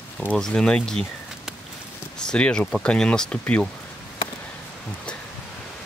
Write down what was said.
Возле ноги. Срежу, пока не наступил. Вот.